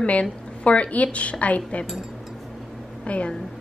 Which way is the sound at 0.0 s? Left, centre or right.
Left.